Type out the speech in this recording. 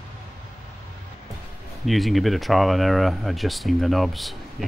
Using a bit of trial and error, adjusting the knobs, you